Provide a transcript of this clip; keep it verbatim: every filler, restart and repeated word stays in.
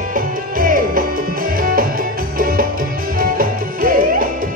Eh.